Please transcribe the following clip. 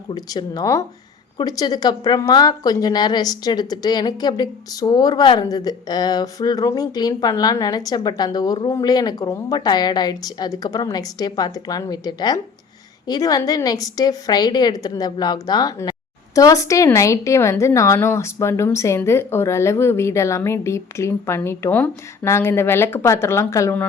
குடிச்சிருந்தோம். குடித்ததுக்கப்புறமா கொஞ்சம் நேரம் ரெஸ்ட் எடுத்துகிட்டு எனக்கு அப்படியே சோர்வாக இருந்தது. ஃபுல் ரூமையும் க்ளீன் பண்ணலான்னு நினச்சேன். பட் அந்த ஒரு ரூம்லேயே எனக்கு ரொம்ப டயர்ட் ஆகிடுச்சு. அதுக்கப்புறம் நெக்ஸ்ட் டே பார்த்துக்கலான்னு விட்டுட்டேன். இது வந்து next day Friday எடுத்திருந்த vlog தான். தேர்ஸ்டே நைட்டே வந்து நானும் ஹஸ்பண்டும் சேர்ந்து ஓரளவு வீடெல்லாமே டீப் க்ளீன் பண்ணிட்டோம். நாங்கள் இந்த விளக்கு பாத்திரம்லாம் கழுவணும்.